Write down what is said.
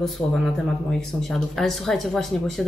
słowa na temat moich sąsiadów. Ale słuchajcie, właśnie, bo się